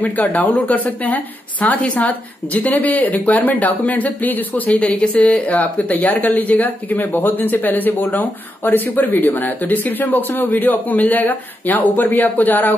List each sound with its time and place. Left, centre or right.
0.0 s a woman's voice: left